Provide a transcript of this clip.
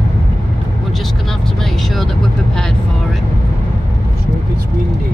We're just going to have to make sure that we're prepared for it. Sure, it's windy.